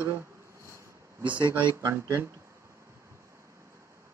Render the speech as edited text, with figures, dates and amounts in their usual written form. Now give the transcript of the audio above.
विषय का एक कंटेंट।